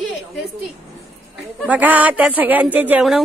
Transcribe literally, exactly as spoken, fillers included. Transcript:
बघा, त्या सगळ्यांचे जेवण.